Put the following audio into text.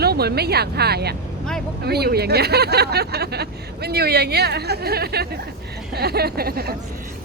ลูกเหมือนไม่อยากถ่ายอ่ะ ไม่พวก มันอยู่อย่างเงี้ย มันอยู่อย่างเงี้ย